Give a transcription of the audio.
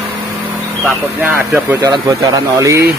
Takutnya ada bocoran-bocoran oli.